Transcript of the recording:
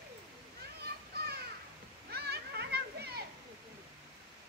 妈妈爬上去。